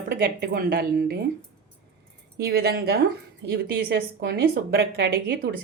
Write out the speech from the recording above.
గట్టిగా ఉండాలండి. ఈ విధంగా ఇవి తీసేసుకొని శుభ్రంగా కడిగి తుడిచి.